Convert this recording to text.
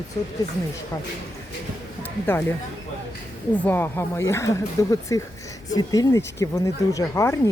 Відсотки знижка. Далі. Увага моя до цих світильничків, вони дуже гарні.